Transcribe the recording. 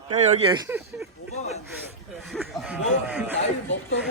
형 여기 여기.